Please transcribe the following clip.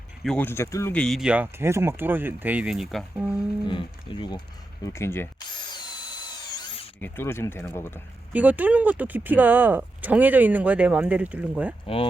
요거 진짜 뚫는 게 일이야. 계속 막 뚫어대야 되니까. 해주고 이렇게 이제 이렇게 뚫어주면 되는 거거든. 이거 뚫는 것도 깊이가 정해져 있는 거야? 내 맘대로 뚫는 거야?